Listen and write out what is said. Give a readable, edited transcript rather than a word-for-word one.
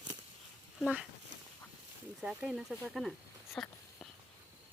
ಅಮ್ಮ. ಸಾಕ, ಇನ್ನೂ ಸ್ವಲ್ಪ ಹಾಕಣ. ಸಾಕು.